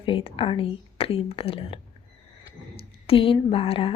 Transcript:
सफेद आणि cream colour. 3, 12.